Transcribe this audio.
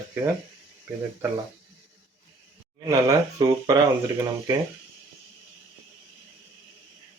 இருக்குது. இப்போ இதை எடுத்துடலாம். நல்லா சூப்பராக வந்திருக்கு நமக்கு.